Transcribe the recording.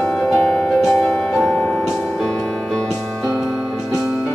(no speech)